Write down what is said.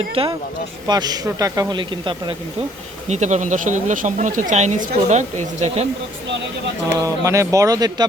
এটা 500 টাকা হলে কিন্তু আপনারা কিন্তু নিতে পারবেন। দর্শক, এগুলো সম্পূর্ণ হচ্ছে চাইনিজ প্রোডাক্ট। এই যে দেখেন, মানে বড়দেরটা।